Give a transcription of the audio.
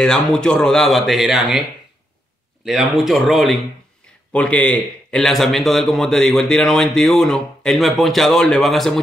Le da mucho rodado a Teherán, ¿eh? Le da mucho rolling. Porque el lanzamiento de él, como te digo, él tira 91, él no es ponchador, le van a hacer mucho.